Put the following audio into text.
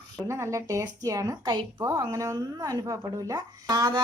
പിന്നെ നല്ല ടേസ്റ്റിയാണ്, കയ്പോ അങ്ങനെ ഒന്നും അനുഭവപ്പെടില്ല. സാധാ.